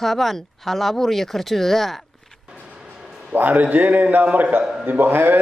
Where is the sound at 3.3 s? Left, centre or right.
Right.